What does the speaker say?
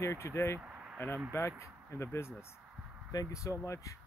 Here today, and I'm back in the business. Thank you so much.